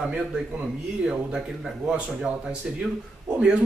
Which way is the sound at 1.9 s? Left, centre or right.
Centre.